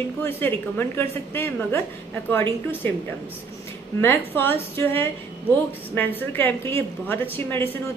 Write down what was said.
को इसे रिकमेंड कर सकते हैं, मगर according to symptoms. मैगफॉस जो है वो मेंस्ट्रुअल क्रैम्प के लिए बहुत अच्छी मेडिसिन होती।